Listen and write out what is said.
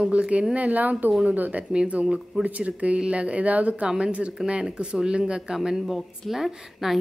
உங்களுக்கு என்னெல்லாம் தோணுதோ, that means உங்களுக்கு பிடிச்சிருக்கு இல்லை ஏதாவது கமெண்ட்ஸ் இருக்குன்னா எனக்கு சொல்லுங்கள் கமெண்ட் பாக்ஸில். நான்.